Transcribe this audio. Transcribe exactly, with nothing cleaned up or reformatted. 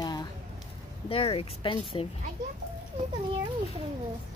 Yeah. They're expensive. I can't believe you can hear me through this.